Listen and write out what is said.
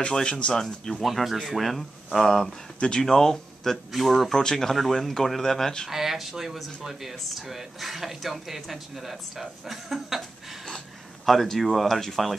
Congratulations on your 100th win. Did you know that you were approaching 100 win going into that match? I actually was oblivious to it. I don't pay attention to that stuff. How did you finally